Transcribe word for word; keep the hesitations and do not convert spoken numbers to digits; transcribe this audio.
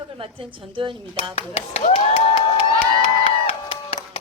역을 맡은 전도연입니다. 반갑습니다.